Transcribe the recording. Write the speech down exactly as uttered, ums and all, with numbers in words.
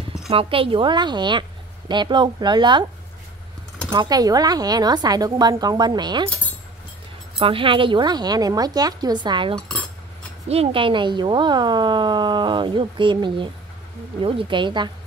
Một cây dũa lá hẹ đẹp luôn, loại lớn. Một cây dũa lá hẹ nữa xài được bên, còn bên mẻ. Còn hai cây dũa lá hẹ này mới chát chưa xài luôn. Với con cây này dũa dũa hộp kim hay gì, dũa gì kỳ ta.